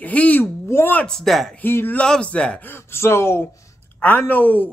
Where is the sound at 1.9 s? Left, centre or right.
Centre.